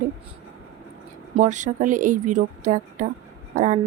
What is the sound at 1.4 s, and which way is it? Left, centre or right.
Speech, right.